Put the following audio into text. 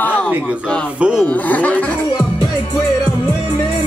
That nigga's a fool, boy. Who I bank with, I'm winning.